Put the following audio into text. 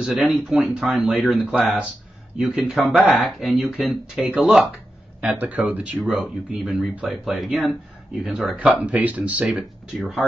At any point in time later in the class, you can come back and you can take a look at the code that you wrote. You can even replay, play it again. You can sort of cut and paste and save it to your hard